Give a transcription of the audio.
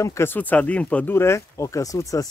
Căsuța din pădure, o căsuță.